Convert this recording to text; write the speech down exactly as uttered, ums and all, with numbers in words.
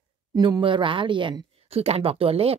Numeralieren คือการบอกตัวเลข